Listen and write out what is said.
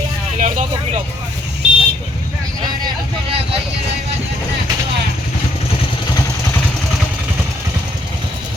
એટલે અડધો કિલો.